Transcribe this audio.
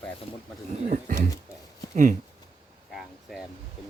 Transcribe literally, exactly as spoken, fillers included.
แปดสมมติมาถึงนี่แปดแปด อืม กลางแซมเป็น